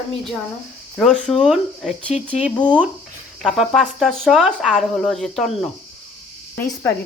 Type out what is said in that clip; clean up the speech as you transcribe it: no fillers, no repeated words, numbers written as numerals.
Parmigiano. রসুন, চিচি, বুট, তারপর পাস্তা সস আর হলো যে তন্ন স্প্যাগেটি।